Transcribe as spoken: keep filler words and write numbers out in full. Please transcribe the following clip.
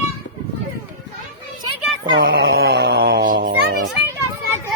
Şey göster. Aa. Bir şey gösterdim.